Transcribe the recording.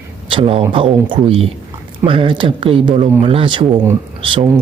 ฉลองพระองค์ครุย มหาจักรีบรมราชวงศ์ทรง